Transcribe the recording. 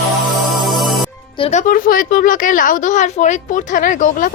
দুর্গাপুর ফরিদপুর ব্লকের লাউদোহার ফরিদপুর থানার গোগলা।